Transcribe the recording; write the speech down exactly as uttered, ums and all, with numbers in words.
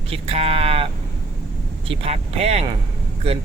คิดค่า ที่พักแพงเกิน